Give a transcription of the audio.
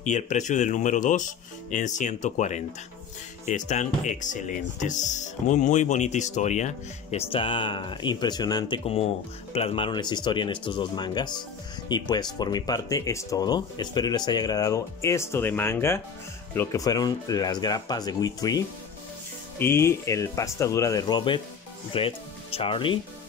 Y el precio del número 2 en 140. Están excelentes. Muy, muy bonita historia. Está impresionante cómo plasmaron esa historia en estos dos mangas. Y pues por mi parte es todo. Espero les haya agradado esto de manga, lo que fueron las grapas de We3 y el pasta dura de Robert Red Charlie.